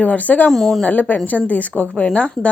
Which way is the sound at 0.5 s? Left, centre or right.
Centre.